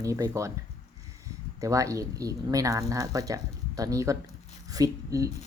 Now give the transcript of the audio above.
นี้ไปก่อน แต่ว่าอีกไม่นานนะฮะก็จะตอนนี้ก็ ฟิต